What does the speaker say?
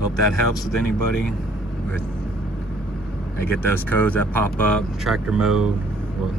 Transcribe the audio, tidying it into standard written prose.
Hope that helps with anybody. I get those codes that pop up, tractor mode.